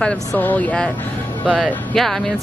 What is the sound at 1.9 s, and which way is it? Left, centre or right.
Speech, centre.